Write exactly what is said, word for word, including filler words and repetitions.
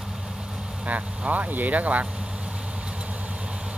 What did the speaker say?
À, đó như vậy đó các bạn.